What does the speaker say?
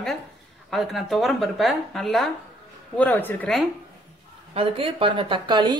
அதுக்கு நான் துவரம் பருப்பை நல்லா ஊற வச்சிருக்கிறேன். அதுக்கு பாருங்க, தக்காளி.